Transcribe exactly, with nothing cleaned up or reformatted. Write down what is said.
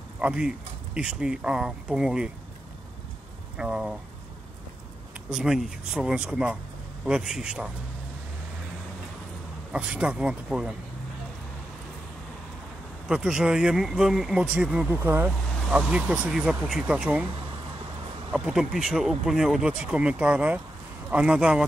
Aby išli a pomohli a zmeniť Slovensko na lepší štát. Asi tak vám to poviem. Pretože je veľmi moc jednoduché, ak niekto sedí za počítačom a potom píše úplne od veci komentáre a nadáva.